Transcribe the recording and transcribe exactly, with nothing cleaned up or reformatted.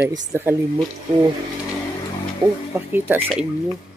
Guys, nakalimot ko. Oh, pakita sa inyo.